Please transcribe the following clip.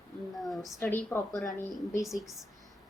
Study proper आणि basics.